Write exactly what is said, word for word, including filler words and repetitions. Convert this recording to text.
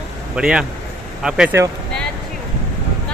बढ़िया, आप कैसे हो? मैं अच्छी हूँ।